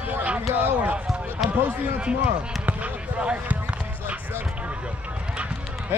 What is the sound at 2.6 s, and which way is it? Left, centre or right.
Basketball bounce, right.